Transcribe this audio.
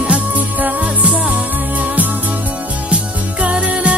Aku tak sayang karena.